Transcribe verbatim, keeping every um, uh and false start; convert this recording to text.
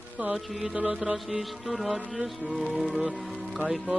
Facitelo trasì stu raggio 'e sole, ca.